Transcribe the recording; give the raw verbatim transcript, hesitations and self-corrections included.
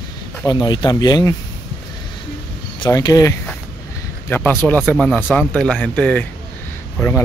Bueno, y también, saben que ya pasó la Semana Santa y la gente fueron a